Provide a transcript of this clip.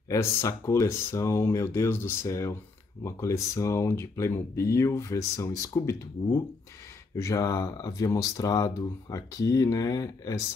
Essa coleção, meu Deus do céu, uma coleção de Playmobil, versão Scooby-Doo. Eu já havia mostrado aqui, né,